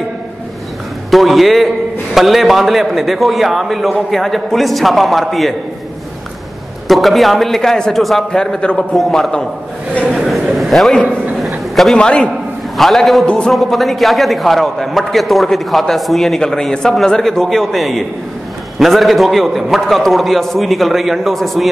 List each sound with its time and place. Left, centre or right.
1.1 s a man's voice: centre
6.9 s a man's voice: centre
12.7 s a man's voice: centre